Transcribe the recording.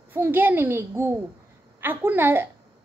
Fungeni miguu. Hakuna.